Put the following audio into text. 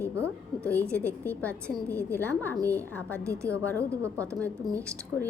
দিব। তো এই যে দেখতেই পাচ্ছেন দিয়ে দিলাম। আমি আবার দ্বিতীয়বারও দিব। প্রথমে একটু মিক্সড করি।